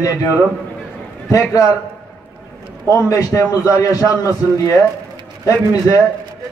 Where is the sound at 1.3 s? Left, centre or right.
Left.